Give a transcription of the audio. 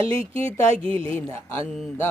అలికి తగిలిన అందం.